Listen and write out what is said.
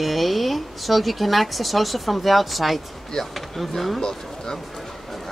So you can access also from the outside. Yeah, both of them. And